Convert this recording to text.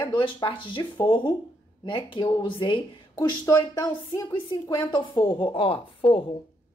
Duas partes de forro, né, que eu usei. Custou, então, R$ 5,50 o forro, ó, forro.